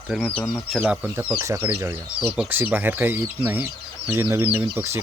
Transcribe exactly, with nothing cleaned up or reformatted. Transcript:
तर मित्रांनो, चला आपण त्या पक्षाकडे जाऊया. तो पक्षी बाहेर काही येत नाही, म्हणजे नवीन नवीन पक्षी.